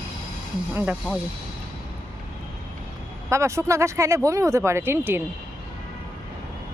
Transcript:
দেখো ওই যে। বাবা, শুকনো ঘাস খাইলে বমি হতে পারে। Tin tin.